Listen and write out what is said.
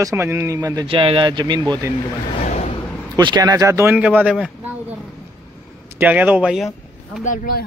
समझ नहीं, मतलब जमीन बहुत है इनके पास। कुछ कहना चाहते हो इनके बारे में? ना उधर। क्या कहते हो भाई आप? हम।